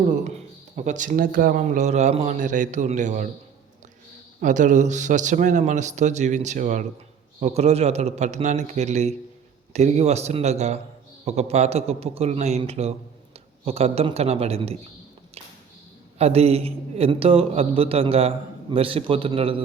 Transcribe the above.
ఒక చిన్న గ్రామంలో రాము అనే రైతు ఉండేవాడు. అతడు స్వచ్ఛమైన మనసుతో జీవించేవాడు. ఒకరోజు అతడు పట్టణానికి వెళ్ళి తిరిగి వస్తుండగా ఒక పాత కుప్పకూలిన ఇంట్లో ఒక అద్దం కనబడింది. అది ఎంతో అద్భుతంగా మెరిసిపోతుండడం.